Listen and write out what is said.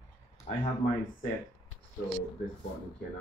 I have mine set so this button cannot.